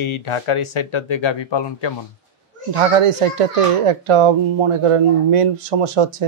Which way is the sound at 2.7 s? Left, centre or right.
Right.